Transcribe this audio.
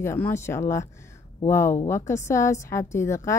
Maasha Allah, wow, waa kasaa, asxaabteyda.